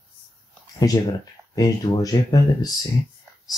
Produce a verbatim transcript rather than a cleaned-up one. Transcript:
Hêjê birin. Pênc duwa jê pede bi sê.